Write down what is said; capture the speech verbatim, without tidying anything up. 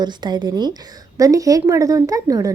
ತೋರಿಸ್ತಾ ಇದ್ದೀನಿ. ಬನ್ನಿ, ಹೇಗೆ ಮಾಡೋದು ಅಂತ ನೋಡೋಣ.